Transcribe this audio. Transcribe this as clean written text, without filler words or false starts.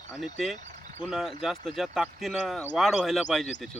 आणि ते पुन्हा जास्त ज्या ताकदीनं वाढ व्हायला पाहिजे त्याची.